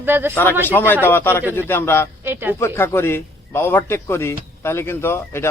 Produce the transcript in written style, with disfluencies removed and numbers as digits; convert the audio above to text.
তারাকে সময় দেওয়া, তারাকে যদি আমরা উপেক্ষা করি বা ওভারটেক করি, তাহলে কিন্তু এটা।